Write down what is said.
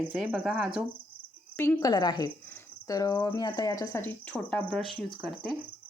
बघा, हा जो पिंक कलर आहे, तर मी आता याच्यासाठी छोटा ब्रश यूज करते.